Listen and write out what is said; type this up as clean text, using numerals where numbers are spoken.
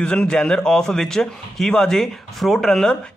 Genre of which he was a forerunner.